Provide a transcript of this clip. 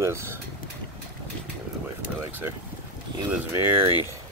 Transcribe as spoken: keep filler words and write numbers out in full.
Was, get it away from my legs there. He was very